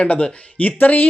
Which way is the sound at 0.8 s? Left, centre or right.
Left.